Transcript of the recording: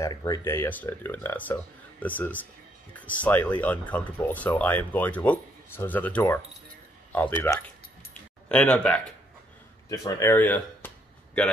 I had a great day yesterday doing that, so this is slightly uncomfortable. So I am going to, whoa, someone's at the door. I'll be back. And I'm back. Different area. Got to